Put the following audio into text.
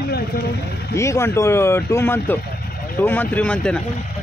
ಈಗ ಒಂದು 2 month 3 month ಏನೋ.